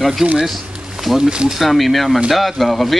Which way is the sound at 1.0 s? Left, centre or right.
Centre.